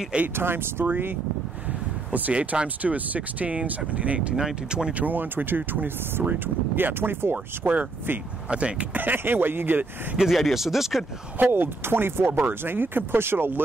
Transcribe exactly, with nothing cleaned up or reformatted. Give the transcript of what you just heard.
Eight times three. Let's see, eight times two is sixteen, seventeen, eighteen, nineteen, twenty, twenty-one, twenty-two, twenty-three, twenty, yeah, twenty-four square feet, I think. Anyway, you get it, you get the idea. So this could hold twenty-four birds. Now you can push it a little.